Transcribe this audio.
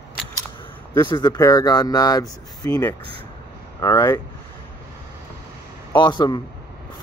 This is the Paragon Knives Phoenix, all right? Awesome.